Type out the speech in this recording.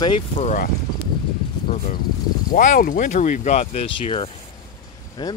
Safe for the wild winter we've got this year. And